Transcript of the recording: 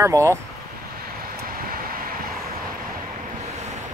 Mall.